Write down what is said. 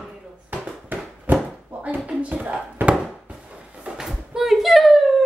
Noodles. Well, and you can see that. Like, yeah!